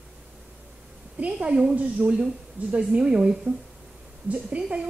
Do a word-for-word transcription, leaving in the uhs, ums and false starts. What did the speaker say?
trinta e um de julho de dois mil e oito, de, trinta e um.